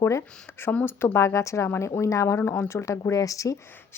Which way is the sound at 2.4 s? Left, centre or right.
Left.